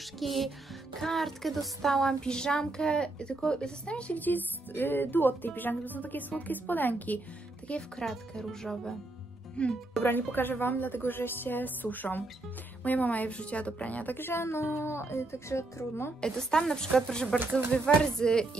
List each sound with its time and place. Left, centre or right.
0.2 s music: centre
0.9 s speech: centre; by 4.2 s left
4.2 s music: left
7.7 s speech: left
8.0 s speech: centre
9.6 s speech: left
10.0 s music: left
14.1 s speech: left
16.2 s speech: centre